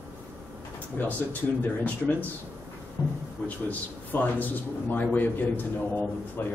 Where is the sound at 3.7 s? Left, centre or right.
Left.